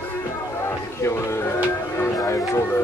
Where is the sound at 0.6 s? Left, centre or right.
Left.